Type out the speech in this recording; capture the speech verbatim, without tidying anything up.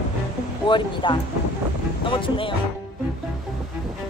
오월입니다. 너무 춥네요.